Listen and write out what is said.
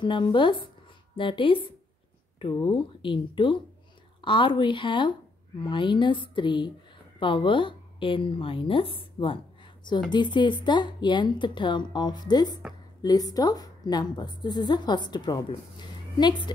Numbers, that is 2 into r we have minus 3 power n minus 1. So this is the nth term of this list of numbers. This is the first problem. Next